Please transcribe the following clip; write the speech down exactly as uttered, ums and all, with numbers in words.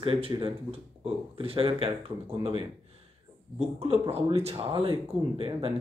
Describe చేయడానికి ఇప్పుడు త్రిష గారి క్యారెక్టర్ ఉంది కుందవై అని, బుక్లో ప్రాబబ్లీ చాలా ఎక్కువ ఉంటే దాన్ని.